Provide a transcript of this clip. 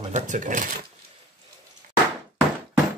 Mein Werkzeug ein.